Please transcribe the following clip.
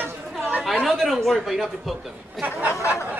I know they don't work, but you have to poke them.